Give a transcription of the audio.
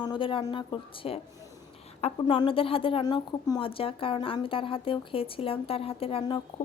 ননদের রান্না করছে। আপুর ননদের হাতের রান্নাও খুব মজা, কারণ আমি তার হাতেও খেয়েছিলাম, তার হাতের রান্নাও খুব।